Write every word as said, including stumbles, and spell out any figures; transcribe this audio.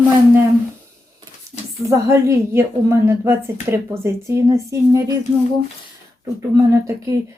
У мене взагалі є у мене двадцять три позиції насіння різного. Тут у мене такий.